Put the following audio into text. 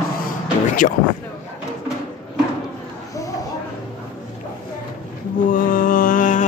Here we go. Wow.